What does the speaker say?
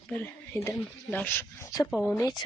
Йдемо далі. Це полуниця.